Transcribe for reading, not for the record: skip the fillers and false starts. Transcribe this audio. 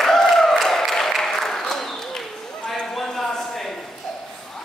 I have one last thing.